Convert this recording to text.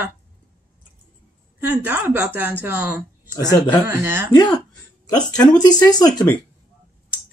I hadn't thought about that until I said that. Doing that. Yeah, that's kind of what these taste like to me.